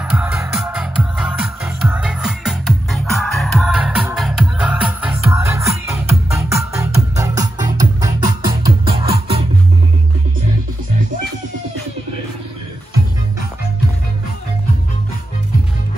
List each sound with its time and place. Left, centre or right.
0.0 s music: centre